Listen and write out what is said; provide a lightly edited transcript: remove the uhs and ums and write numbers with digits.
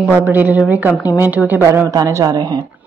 बहुत बड़ी delivery company में इंटरव्यू के बारे में बताने जा रहे हैं।